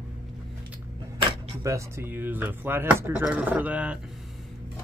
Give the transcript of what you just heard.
Best to use a flathead screwdriver for that.